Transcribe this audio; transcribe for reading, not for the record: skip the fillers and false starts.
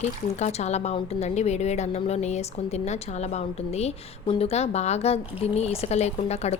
ఇంకా చాలా బాగుంటుందండి. వేడివేడి అన్నంలో నెయ్యి వేసుకొని తిన్నా చాలా బాగుంటుంది. ముందుగా బాగా దీన్ని ఇసుక లేకుండా.